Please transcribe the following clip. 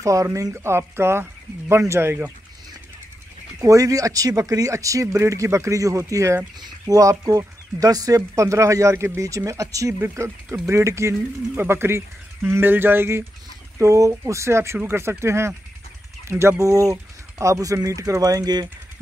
Farming आपका बन जाएगा। कोई भी अच्छी बकरी, अच्छी ब्रीड की बकरी जो होती है वो आपको 10 से 15 हज़ार के बीच में अच्छी ब्रीड की बकरी मिल जाएगी। तो उससे आप शुरू कर सकते हैं। जब वो आप उसे मीट करवाएंगे।